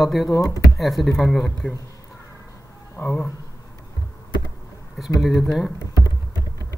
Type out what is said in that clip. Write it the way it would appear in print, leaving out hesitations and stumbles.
चाहते हो तो ऐसे डिफाइन कर सकते हो। अब इसमें लिख देते हैं।